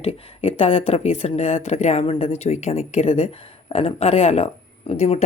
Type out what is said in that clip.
ഇത്താതെ എത്ര പീസുണ്ട്, എത്ര ഗ്രാം ഉണ്ടെന്ന് ചോദിക്കാൻ നിൽക്കരുത്. കാരണം അറിയാമല്ലോ ബുദ്ധിമുട്ട്.